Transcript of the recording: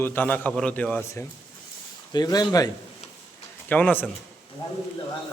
দানা খাবারও দেওয়া আছে। তো ইব্রাহিম ভাই, কেমন আছেন? আলহামদুলিল্লাহ ভালো।